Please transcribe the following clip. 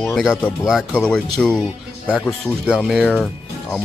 They got the black colorway too. Backward swoosh down there.